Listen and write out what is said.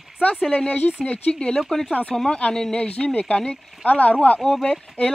Ça, c'est l'énergie cinétique de l'eau qu'on transforme en énergie mécanique à la roue à aube. Et